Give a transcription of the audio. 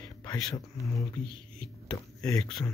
भाई साहब मूवी एकदम एक्शन।